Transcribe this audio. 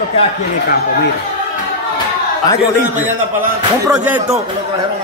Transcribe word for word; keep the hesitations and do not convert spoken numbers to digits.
Lo que hay aquí en el campo, mira. Algo limpio. Un proyecto.